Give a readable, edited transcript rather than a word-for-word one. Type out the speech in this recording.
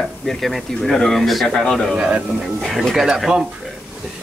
Biar kayak Matthew. Enggak dong, biar kayak Feral dong. Look at that pump.